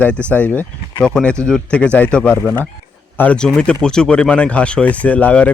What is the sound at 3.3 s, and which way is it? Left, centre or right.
Speech, centre.